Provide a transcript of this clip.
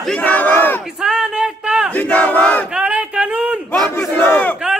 जिंदाबाद। किसान एकता जिंदाबाद। काले कानून वापस लो।